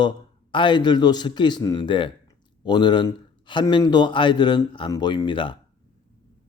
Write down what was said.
아이들도 섞여 있었는데 오늘은 한 명도 아이들은 안 보입니다.